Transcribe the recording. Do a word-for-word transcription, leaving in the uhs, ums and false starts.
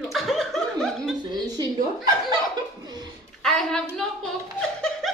Mm, siwezi shindwa. I have no hope.